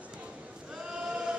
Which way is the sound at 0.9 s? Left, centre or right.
Right.